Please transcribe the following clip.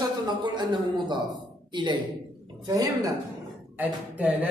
نقول أنه مضاف إليه. فهمنا؟